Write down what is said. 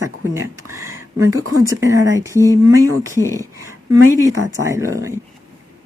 จากคุณเนี่ย มันก็ควรจะเป็นอะไรที่ไม่โอเค ไม่ดีต่อใจเลย